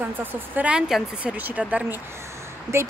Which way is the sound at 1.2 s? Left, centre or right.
Right.